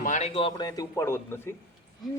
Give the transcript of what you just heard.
માણેકો આપણે અહીંથી ઉપાડવો જ નથી.